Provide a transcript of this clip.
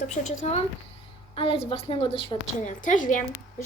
To przeczytałam, ale z własnego doświadczenia też wiem,